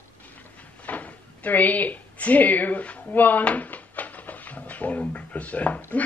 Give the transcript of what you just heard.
3, 2, 1. That's 100%.